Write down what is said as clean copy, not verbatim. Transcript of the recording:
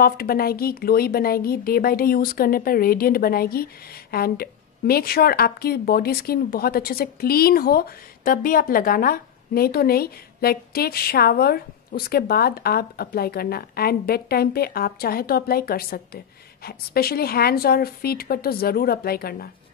Soft बनाएगी, glowy बनाएगी, day by day use करने पर रेडिएंट बनाएगी। And make sure आपकी बॉडी स्किन बहुत अच्छे से क्लीन हो तब भी आप लगाना, नहीं तो नहीं। Like take shower, उसके बाद आप अप्लाई करना। And bed time पे आप चाहे तो अप्लाई कर सकते हैं, स्पेशली हैंड्स और फीट पर तो ज़रूर अप्लाई करना।